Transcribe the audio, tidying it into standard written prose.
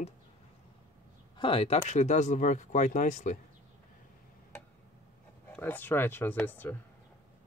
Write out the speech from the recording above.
Huh, it actually does work quite nicely. Let's try a transistor.